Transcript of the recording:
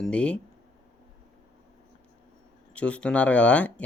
ఉంది. చూస్తున్నారు కదా.